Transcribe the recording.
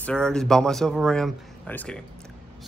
Sir, I just bought myself a Ram. I'm just kidding.